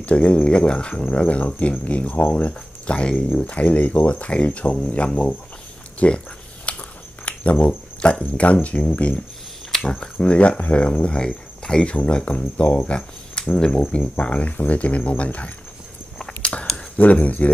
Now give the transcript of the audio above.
最緊要一個人衡量一個人個健唔健康咧，就係要睇你嗰個體重有冇即係有冇突然間轉變啊！咁你一向都係體重都係咁多㗎，咁你冇變化咧，咁你證明冇問題。如果你平時你